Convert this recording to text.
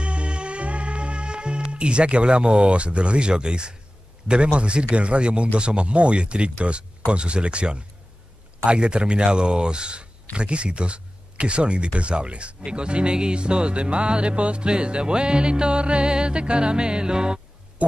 Y ya que hablamos de los DJs, debemos decir que en Radio Mundo somos muy estrictos con su selección. Hay determinados requisitos que son indispensables. Que cocine guisos de madre, postres de abuela y torres de caramelo.